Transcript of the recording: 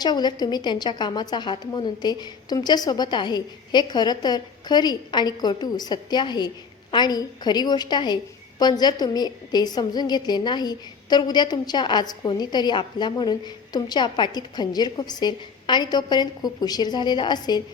उलट तुम्ही त्यांच्या कामाचा हात म्हणून ते तुमच्यासोबत आहे. हे खरं तर खरी आणि कटू सत्य आहे आणि खरी गोष्ट आहे. पण जर तुम्ही ते समजून घेतले नाही तर उद्या तुमच्या आज कोणीतरी आपला म्हणून तुमच्या पाठीत खंजीर खुपसेल आणि तोपर्यंत खूप उशीर झालेला असेल.